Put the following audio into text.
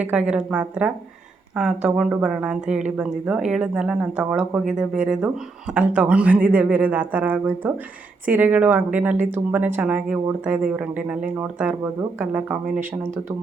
ಬೇಕಾಗಿರೋದು ಮಾತ್ರ ತೊಗೊಂಡು ಬರೋಣ ಅಂತ ಹೇಳಿ ಬಂದಿದ್ದು. ಹೇಳಿದ್ನಲ್ಲ, ನಾನು ತೊಗೊಳಕ್ಕೆ ಹೋಗಿದ್ದೆ ಬೇರೆದು, ಅಲ್ಲಿ ತೊಗೊಂಡು ಬಂದಿದ್ದೆ ಬೇರೆದು, ಆ ಥರ ಆಗೋಯ್ತು. ಸೀರೆಗಳು ಅಂಗಡಿನಲ್ಲಿ ತುಂಬಾ ಚೆನ್ನಾಗಿ ಓಡ್ತಾ ಇದೆ ಇವ್ರ ಅಂಗಡಿನಲ್ಲಿ. ನೋಡ್ತಾ ಇರ್ಬೋದು, ಕಲರ್ ಕಾಂಬಿನೇಷನ್ ಅಂತೂ ತುಂಬ.